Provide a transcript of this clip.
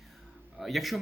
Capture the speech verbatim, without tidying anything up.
Якщо